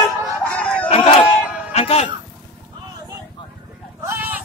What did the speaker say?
Uncle, uncle.